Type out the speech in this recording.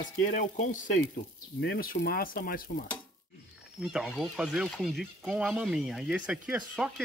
Churrasqueira é o conceito. Menos fumaça, mais fumaça. Então, eu vou fazer o fondue com a maminha. E esse aqui é só